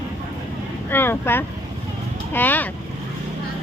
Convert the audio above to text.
อ้าวไป แพ้